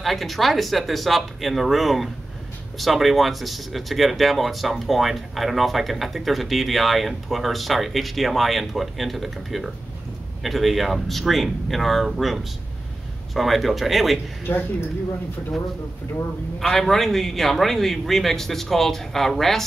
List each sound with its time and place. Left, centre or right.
0.0 s speech: centre
14.5 s speech: left
16.5 s speech: centre